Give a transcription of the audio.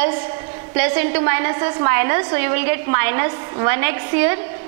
Plus into minus is minus, so you will get minus 1x here.